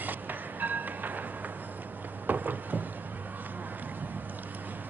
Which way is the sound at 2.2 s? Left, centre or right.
Right.